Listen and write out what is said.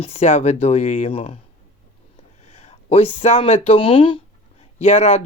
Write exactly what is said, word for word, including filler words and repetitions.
Видоюємо. Ось саме тому я раджу.